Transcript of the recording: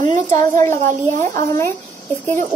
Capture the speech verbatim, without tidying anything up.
हमने चारों साइड लगा लिया है। अब हमें इसके जो